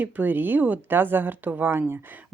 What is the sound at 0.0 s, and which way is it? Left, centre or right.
Speech, right.